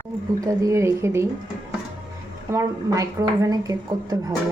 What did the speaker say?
পুতা দিয়ে রেখে দিই। আমার মাইক্রো ওভেনে কেক করতে ভালো।